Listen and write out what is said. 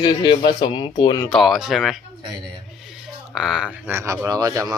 คือผสมปูนต่อใช่ไหม ใช่เลย นะครับ เราก็จะมา